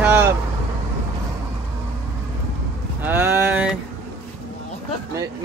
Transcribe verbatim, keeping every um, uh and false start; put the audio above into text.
Have. Hi. May,